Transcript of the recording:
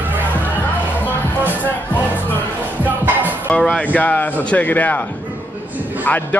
All right, guys, so check it out. I don't.